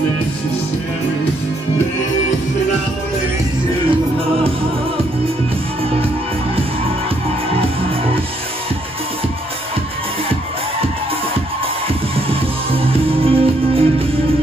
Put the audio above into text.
Necessary, leads me only to harm.